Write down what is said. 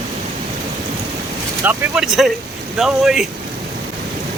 തപ്പിപ്പിടിച്ച് ഇതാ പോയി.